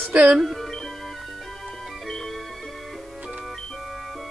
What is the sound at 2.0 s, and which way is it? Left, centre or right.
Music, centre.